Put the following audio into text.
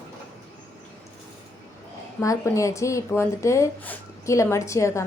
Mark பண்ணியாச்சு. இப்போ வந்துட்டு கீழே மடித்து.